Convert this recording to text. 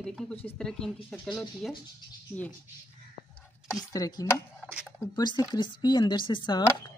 देखिए कुछ इस तरह की इनकी शक्ल होती है, ये इस तरह की ना, ऊपर से क्रिस्पी अंदर से सॉफ्ट।